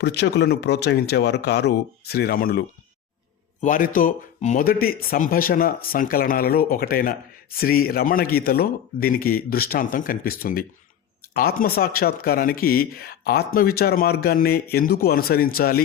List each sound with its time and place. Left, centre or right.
0.0 s speech: left